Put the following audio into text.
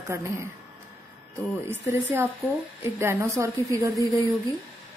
करने हैं। तो इस तरह से आपको एक डायनासोर की फिगर दी गई होगी।